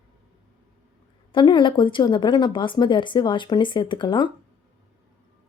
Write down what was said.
தண்ணி நல்லா கொதித்து வந்த பிறகு நான் பாஸ்மதி அரிசி வாஷ் பண்ணி சேர்த்துக்கலாம்.